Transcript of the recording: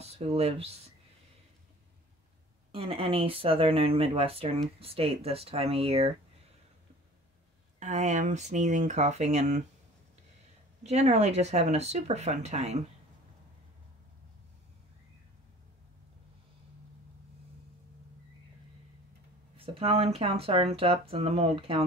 Who lives in any southern or midwestern state this time of year. I am sneezing, coughing, and generally just having a super fun time. If the pollen counts aren't up, then the mold counts.